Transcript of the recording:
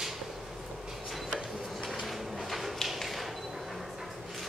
(no speech)